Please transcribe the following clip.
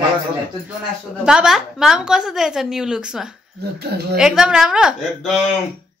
बाबा, मामु कस्तो देखेछ न्यू लुक्समा? एकदम राम्रो। एकदम।